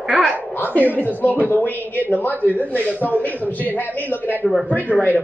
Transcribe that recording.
I'm used to smoking the weed and getting the munchies. This nigga sold me some shit and had me looking at the refrigerator.